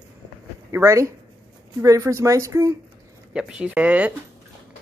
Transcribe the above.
You ready? You ready for some ice cream? Yep, she's it.